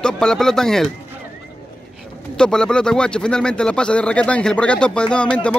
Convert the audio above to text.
Topa la pelota Ángel. Topa la pelota Guacho. Finalmente la pasa de raqueta Ángel. Por acá topa nuevamente.